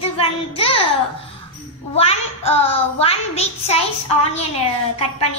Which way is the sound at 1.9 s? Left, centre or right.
Centre.